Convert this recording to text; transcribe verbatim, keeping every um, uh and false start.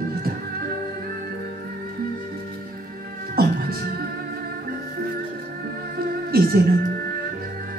어머니, 이제는.